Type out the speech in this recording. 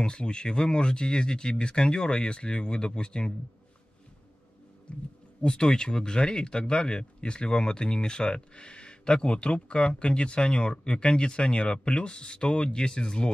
Случае. Вы можете ездить и без кондера, если вы, допустим, устойчивы к жаре и так далее, если вам это не мешает. Так вот, трубка кондиционера плюс 110 злотых.